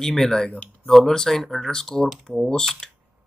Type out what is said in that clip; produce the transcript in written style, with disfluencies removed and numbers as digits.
Email आएगा, $_post।